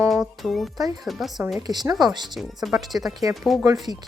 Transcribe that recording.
Tutaj chyba są jakieś nowości. Zobaczcie, takie półgolfiki.